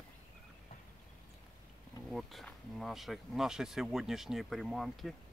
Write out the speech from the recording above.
Вот наши сегодняшние приманки.